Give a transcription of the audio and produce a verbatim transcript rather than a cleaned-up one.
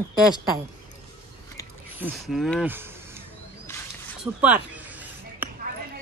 Test आहे, super.